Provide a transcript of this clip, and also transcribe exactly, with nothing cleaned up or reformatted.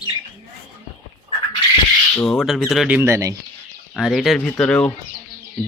তো ওটার ভিতরে ডিম দেয় নাই, আর এটার ভিতরেও।